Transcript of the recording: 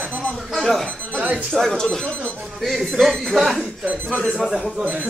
いや、最後ちょっと。すいません、すいません、本当に。